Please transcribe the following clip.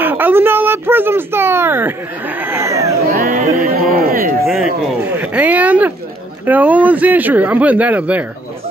A Lunala Prism Star! Very cool. Very cool. And an Alolan Sandshrew. I'm putting that up there.